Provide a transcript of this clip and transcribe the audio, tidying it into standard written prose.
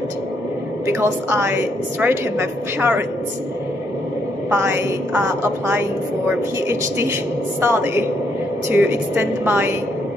Because I threatened my parents by applying for PhD study to extend my